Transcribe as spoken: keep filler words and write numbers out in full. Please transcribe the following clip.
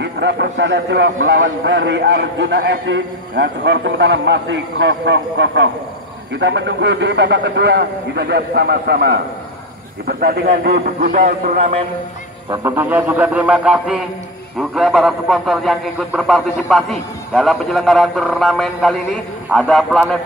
Mitra Persada Siwa melawan dari Arjuna F C dengan skor sementara masih kosong kosong. Kita menunggu di babak kedua, kita lihat sama-sama di pertandingan di Begundal turnamen. Dan tentunya juga terima kasih juga para sponsor yang ikut berpartisipasi dalam penyelenggaraan turnamen kali ini. Ada Planet.